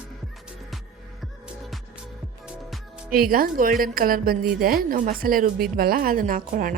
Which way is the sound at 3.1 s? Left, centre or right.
Right.